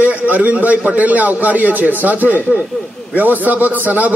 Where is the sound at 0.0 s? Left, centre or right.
Right.